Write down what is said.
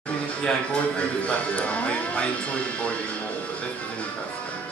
Yeah, embroidery was better. I enjoyed embroidery more, but this was interesting.